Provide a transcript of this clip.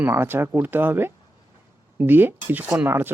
নাড়াচাড়া করতে হবে। দিয়ে কিছুক্ষণ নাড়াচাড়া।